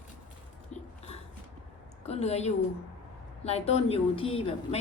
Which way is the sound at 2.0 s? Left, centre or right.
Centre.